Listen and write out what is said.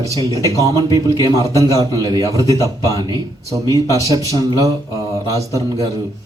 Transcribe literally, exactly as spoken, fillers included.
పరిచయం లేదు. అంటే కామన్ పీపుల్కి ఏం అర్థం కావటం లేదు ఎవరిది తప్ప అని. సో మీ పర్సెప్షన్లో రాజ్ తరుణ్ గారు.